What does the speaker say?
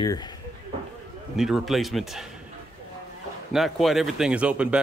Here. Need a replacement. Not quite everything is open back.